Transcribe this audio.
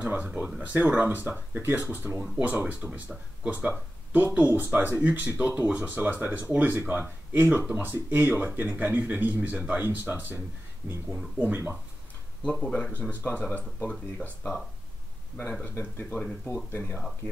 Kansainvälisen politiikan seuraamista ja keskusteluun osallistumista, koska totuus tai se yksi totuus, jos sellaista edes olisikaan, ehdottomasti ei ole kenenkään yhden ihmisen tai instanssin niin kuin omima. Loppuun vielä kysymys kansainvälisestä politiikasta. Venäjän presidentti Vladimir Putin ja